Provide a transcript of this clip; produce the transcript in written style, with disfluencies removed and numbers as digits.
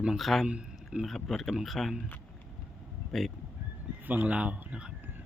ำลังข้ามนะครับรถกำลังข้าม ไป ฝั่งลาวนะครับ